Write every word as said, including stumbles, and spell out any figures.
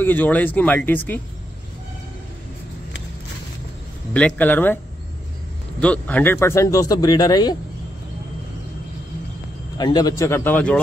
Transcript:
ये जोड़ है इसकी माल्टीज की, ब्लैक कलर में, दो हंड्रेड परसेंट दोस्तों ब्रीडर है ये, अंडे बच्चे करता हुआ जोड़ा।